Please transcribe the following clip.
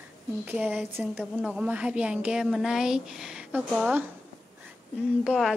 Hingke chwng tabuk nogo ma habya hingke mwnai oko bo.